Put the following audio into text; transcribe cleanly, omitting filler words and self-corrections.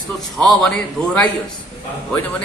यस्तो छ भने दोहोऱ्याइयोस्, होइन भने।